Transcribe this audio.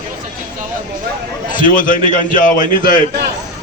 शिवसैनिकांच्या वहिनी साहेब.